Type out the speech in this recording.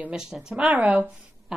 Mishnah tomorrow.